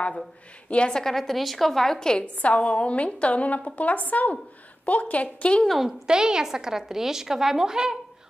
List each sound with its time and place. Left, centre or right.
0.7 s a woman's voice: left
0.9 s a woman's voice: centre
2.2 s a woman's voice: left
5.7 s a woman's voice: centre
6.0 s a woman's voice: centre